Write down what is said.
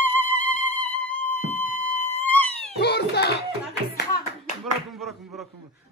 مبروك مبروك مبروك.